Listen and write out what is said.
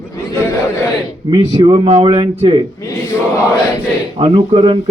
मी शिवमावळ्यांचे अनुकरण.